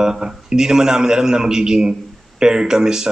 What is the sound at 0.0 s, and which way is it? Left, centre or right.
A man's voice, centre.